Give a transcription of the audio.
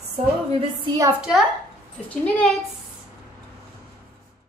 So we will see after 15 minutes.